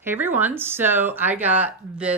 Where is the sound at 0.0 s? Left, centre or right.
Centre.